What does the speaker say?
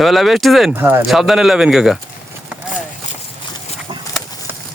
এবার লাভে এসেছেন? হ্যাঁ। সাবধানে লাভেন কাকা।